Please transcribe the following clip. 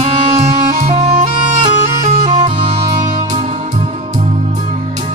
(no speech)